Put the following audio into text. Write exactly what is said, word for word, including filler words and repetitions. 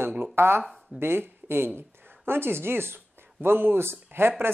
A B N. Antes disso, vamos representar